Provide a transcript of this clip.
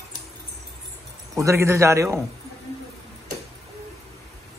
उधर किधर जा रहे हो?